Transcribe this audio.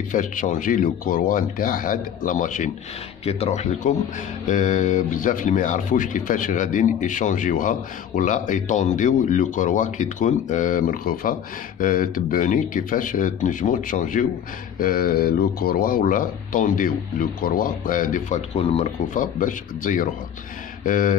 كيفاش تشونجي le courroie نتاع هاد la machine كي تروح لكم. بزاف اللي ما يعرفوش كيفاش غادي يشونجيوها ولا يطونديو le courroie كي تكون مرخوفه. تبعوني كيفاش تنجمو تشونجيو le courroie ولا طونديو le courroie des fois تكون مرخوفه باش تزيروها.